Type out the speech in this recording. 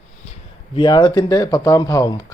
വ്യാഴത്തിന്റെ 10-ാം ഭാവം.